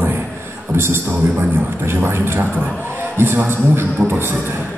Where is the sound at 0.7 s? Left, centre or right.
Right.